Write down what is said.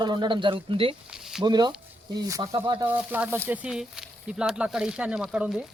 ఉండడం జరుగుతుంది భూమిలో. ఈ పక్కపాట ప్లాట్లు వచ్చేసి ఈ ప్లాట్లు అక్కడ ఈశాన్యం అక్కడ ఉంది.